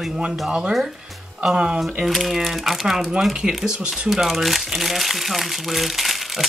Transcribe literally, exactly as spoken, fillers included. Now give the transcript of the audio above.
One dollar. Um, and then I found one kit. This was two dollars, and it actually comes with a